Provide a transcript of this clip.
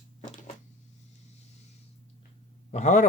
Гаразд.